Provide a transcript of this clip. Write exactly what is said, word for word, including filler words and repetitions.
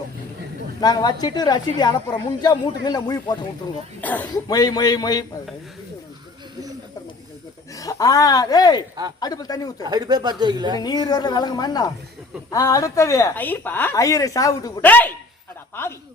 நாங்க வச்சிட்டு ரசீது அனுப்புறோம். முடிஞ்சா மூட்டுங்க, இல்ல மொய் போட்டு விட்டுருவோம். மொய் மொய் மொய். ஆ, ஏய், அடுப்புல தண்ணி ஊத்து. அடுப்பே பத்து வைக்கல. இது நீர் வரல விளங்குமா என்ன? ஆ, அடுத்தது. ஐயர்ப்பா. ஐயரை சாவிட்டு போட்டு. டேய், அட பாவி.